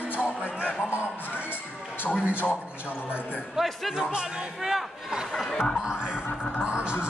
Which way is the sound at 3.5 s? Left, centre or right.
Centre.